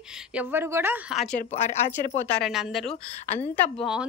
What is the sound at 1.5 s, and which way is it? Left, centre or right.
Speech, left.